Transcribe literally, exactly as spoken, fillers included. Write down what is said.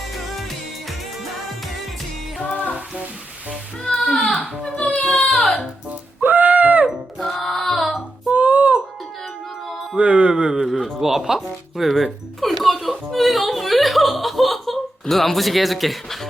아, 한동현! 나 진짜 힘들어. 왜 왜 왜 왜 왜? 뭐 아파? 왜 왜? 불 꺼줘. 눈이 너무 물려. 눈 안 부시게 해줄게.